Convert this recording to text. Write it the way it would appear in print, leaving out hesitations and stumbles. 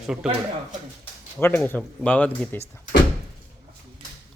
చుట్టూ కూడా. ఒకటి నిమిషం, భగవద్గీత ఇస్తా.